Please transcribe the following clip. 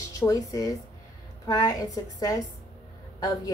Choices, pride and success of your